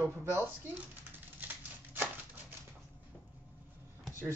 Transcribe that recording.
Pavelski. Series